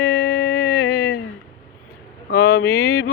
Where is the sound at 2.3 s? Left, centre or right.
Left.